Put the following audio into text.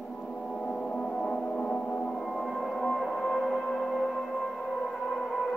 (no speech)